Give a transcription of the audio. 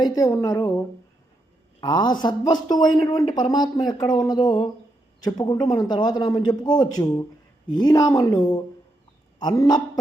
అయితే ఉన్నారో ఆ సద్వస్తువు అయినటువంటి పరమాత్మ ఎక్కడ ఉన్నదో చెప్పుకుంటూ మనం తర్వాత నామం చెప్పుకోవచ్చు. ఈ నామంలో అన్న.